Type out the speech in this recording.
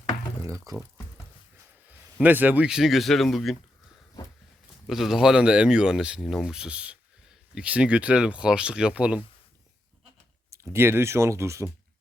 Alaka. Neyse bu ikisini gösterelim bugün. Mesela da halen de emiyor annesini namussuz. İkisini götürelim, karışık yapalım. Diğerleri şu anlık dursun.